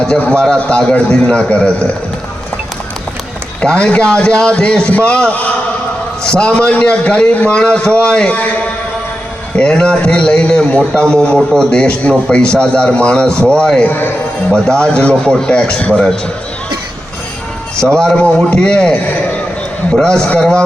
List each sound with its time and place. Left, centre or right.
0.4 s a man's voice: centre
3.6 s a man's voice: centre
8.3 s a man's voice: left
9.6 s a man's voice: centre
13.3 s speech: right
13.6 s a man's voice: centre
13.8 s a man's voice: left
14.5 s a man's voice: centre
17.9 s a man's voice: centre
19.0 s a man's voice: left
19.9 s a man's voice: centre